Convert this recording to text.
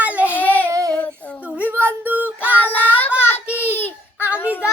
তুমি বন্ধু কালা পাখি, আমি।